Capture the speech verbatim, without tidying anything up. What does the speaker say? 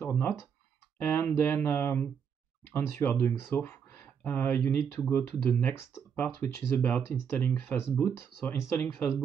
Or not. And then um, once you are doing so, uh, you need to go to the next part, which is about installing fastboot. So installing fastboot.